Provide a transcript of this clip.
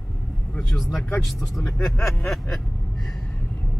Короче, знак качества, что ли?